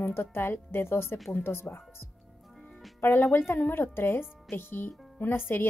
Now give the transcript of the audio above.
Un total de 12 puntos bajos. Para la vuelta número 3 tejí una serie